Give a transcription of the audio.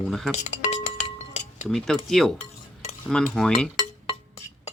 นะครับ จะมีเต้าเจี้ยว น้ำมันหอย